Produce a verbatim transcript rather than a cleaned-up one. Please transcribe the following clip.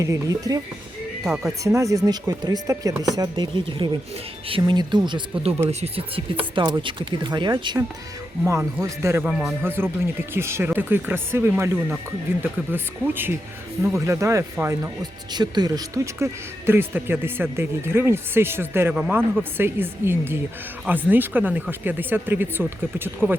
Мілілітрів. Так, а ціна зі знижкою триста п'ятдесят дев'ять гривень. Ще мені дуже сподобались ось ці підставочки під гаряче. Манго, з дерева манго зроблені такі широкі. Такий красивий малюнок, він такий блискучий, ну, виглядає файно. Ось чотири штучки, триста п'ятдесят дев'ять гривень. Все, що з дерева манго, все із Індії. А знижка на них аж п'ятдесят три відсотки. Початкова